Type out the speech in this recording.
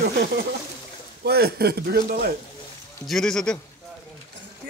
ओए, दुख्यो नि तँलाई? जिउँदैछ त्यो।